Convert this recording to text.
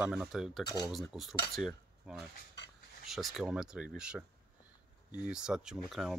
Zamena te kolovozne konstrukcije, one 6 km i više. I sad ćemo da krenemo.